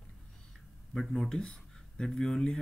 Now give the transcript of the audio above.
But notice that we only